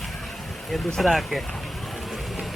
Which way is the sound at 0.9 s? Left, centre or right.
Centre.